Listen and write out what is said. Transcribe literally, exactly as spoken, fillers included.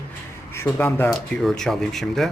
Şuradan da bir ölçü alayım şimdi.